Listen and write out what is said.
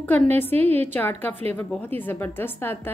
करने से ये चाट का फ्लेवर बहुत ही ज़बरदस्त आता है।